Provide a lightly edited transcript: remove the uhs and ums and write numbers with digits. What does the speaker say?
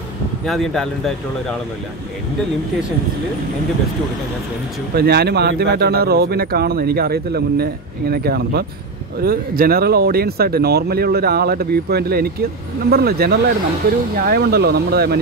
ഞാൻ അധികം ടാലന്റ് ആയിട്ടുള്ള ഒരാളൊന്നുമല്ല. എന്റെ ലിമിറ്റേഷൻസിൽ എന്റെ ബെസ്റ്റ് കൊടുക്കാൻ ഞാൻ ശ്രമിച്ചു. ഇപ്പം ഞാനും ആദ്യമായിട്ടാണ് റോബിനെ കാണുന്നത്, എനിക്കറിയത്തില്ല മുന്നേ ഇങ്ങനെയൊക്കെയാണെന്ന്. അപ്പം ഒരു ജനറൽ ഓഡിയൻസ് ആയിട്ട് നോർമലി ഉള്ള ഒരാളായിട്ട് വ്യൂ പോയിന്റിൽ എനിക്ക് ഞാൻ പറഞ്ഞില്ല, ജനറലായിട്ട് നമുക്കൊരു ന്യായമുണ്ടല്ലോ നമ്മുടെ.